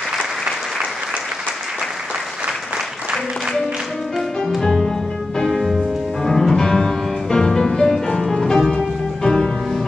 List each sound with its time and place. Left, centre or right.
4.6 s music: centre
8.2 s music: centre